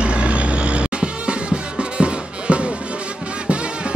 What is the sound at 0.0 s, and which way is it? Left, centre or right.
Music, right.